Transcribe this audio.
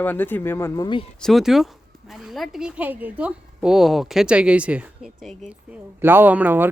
આવ્યા નથી મહેમાન. મમ્મી, શું થયું? મારી લટ વિખાઈ ગઈ જો. ઓહો, ખેંચાઈ ગઈ છે. ખેંચાઈ ગઈ છે. લાવો હમણાં.